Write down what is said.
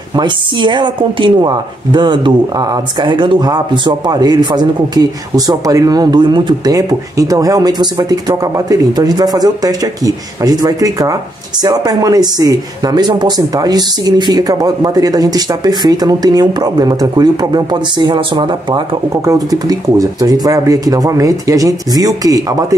Mas se ela continuar descarregando rápido o seu aparelho e fazendo com que o seu aparelho não dure muito tempo, então realmente você vai ter que trocar a bateria. Então a gente vai fazer o teste aqui. A gente vai clicar. Se ela permanecer na mesma porcentagem, isso significa que a bateria da gente está perfeita, não tem nenhum problema, tranquilo? E o problema pode ser relacionado à placa ou qualquer outro tipo de coisa. Então a gente vai abrir aqui novamente e a gente viu que a bateria